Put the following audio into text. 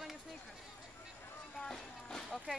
On your sneakers? Okay.